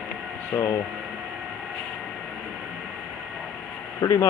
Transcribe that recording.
So pretty much.